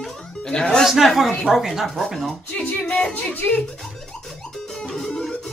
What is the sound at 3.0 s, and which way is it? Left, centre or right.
Music, centre.